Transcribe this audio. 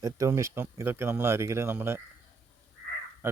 ഏറ്റവും ഇഷ്ടം ഇതൊക്കെ നമ്മളെ അരികിൽ നമ്മുടെ.